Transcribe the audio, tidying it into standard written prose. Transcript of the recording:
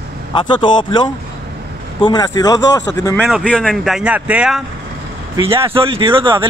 Αυτό το όπλο που ήμουν στη Ρόδο, στο τιμημένο 299 ΤΕΑ. Φιλιά σε όλη τη Ρόδο, αδέλφια.